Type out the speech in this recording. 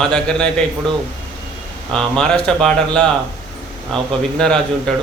మా దగ్గరనైతే ఇప్పుడు మహారాష్ట్ర బార్డర్లో ఒక విఘ్నరాజు ఉంటాడు.